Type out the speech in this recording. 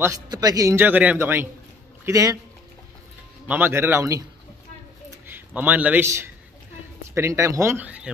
मस्तपैकी एन्जॉय करूया आमी दोगांय. कितें मामा घरा रावनी, मामा आनी Lavesh spending time home.